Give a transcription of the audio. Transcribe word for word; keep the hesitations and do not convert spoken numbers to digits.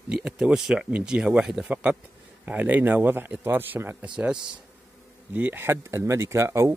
للتوسع من جهة واحدة فقط علينا وضع إطار شمع الأساس لحد الملكة أو.